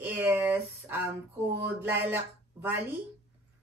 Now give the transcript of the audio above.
Is called Lilac Valley.